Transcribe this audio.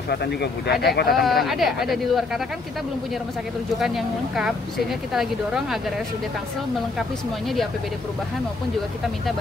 Selatan juga, Bu. Ada di luar, karena kan kita belum punya rumah sakit rujukan yang lengkap, sehingga kita lagi dorong agar RSUD Tangsel melengkapi semuanya di APBD perubahan maupun juga kita minta.